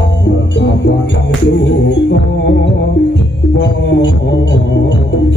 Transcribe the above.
Pertapan suka.